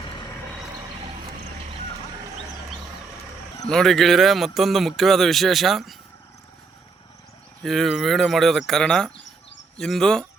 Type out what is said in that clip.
ನೋಡಿ ಗೆಳೆಯರೆ, ಮತ್ತೊಂದು ಮುಖ್ಯವಾದ ವಿಶೇಷ ಈ ವಿಡಿಯೋ ಮಾಡೋದಕ್ಕೆ ಕಾರಣ ಇಂದು.